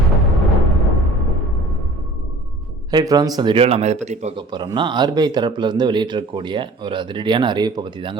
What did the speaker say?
Hey friends, இந்த வீடியோவில் நம்ம எதை பற்றி பார்க்க போகிறோம்னா, ஆர்பிஐ தரப்புலேருந்து வெளியிட்டிருக்கக்கூடிய ஒரு அதிரடியான அறிவிப்பை பற்றி தாங்க.